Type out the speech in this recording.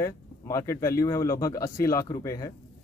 Market value है वो लगभग 80 लाख रुपए है।